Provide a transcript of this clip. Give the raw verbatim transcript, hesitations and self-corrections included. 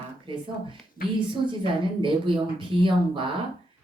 그래서 미소지자는 내부형 B형과